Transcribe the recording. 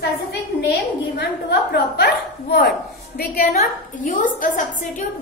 Specific name given to a proper word. We cannot use a substitute.